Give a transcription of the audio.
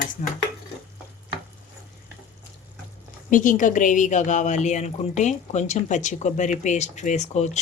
మీకు ఇంకా గ్రేవీగా కావాలి అనుకుంటే కొంచెం పచ్చి కొబ్బరి పేస్ట్ వేసుకోవచ్చు.